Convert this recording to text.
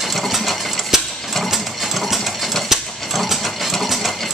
(no speech)